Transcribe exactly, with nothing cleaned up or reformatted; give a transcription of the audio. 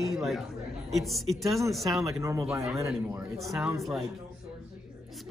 Like it's it doesn't sound like a normal violin anymore. It sounds like.